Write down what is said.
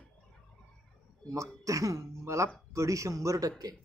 मग तर मला पडी 100%.